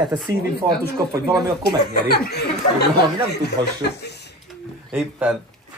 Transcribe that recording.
Lehet, szívinfarktus kap, vagy valami, akkor megnyeri. Vagy valami, nem tudhassuk. Éppen.